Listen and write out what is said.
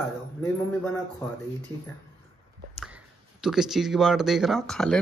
आ जाओ, मेरी मम्मी बना खुआ देगी, ठीक है। तू किस चीज़ की बाट देख रहा, खा ले।